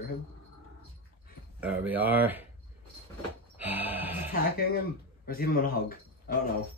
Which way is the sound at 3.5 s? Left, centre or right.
Centre.